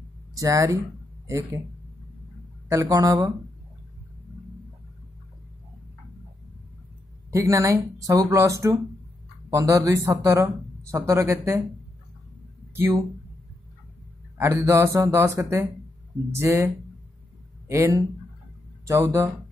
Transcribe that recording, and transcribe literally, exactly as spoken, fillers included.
ଚାରି ଏକ। ତାହେଲେ କ'ଣ ହେବ? ଠିକ୍ ନା ନାହିଁ? ସବୁ ପ୍ଲସ୍ ଟୁ। ପନ୍ଦର ଦୁଇ ସତର, ସତର କେତେ? କ୍ୟୁ। ଆଠ ଦୁଇ ଦଶ, ଦଶ କେତେ? ଜେ। ଏନ୍ ଚଉଦ।